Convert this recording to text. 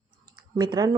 मित्रांनो.